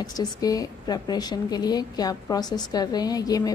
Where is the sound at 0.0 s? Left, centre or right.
Centre.